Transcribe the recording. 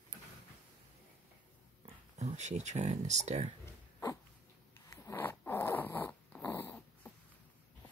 Oh, she trying to stir.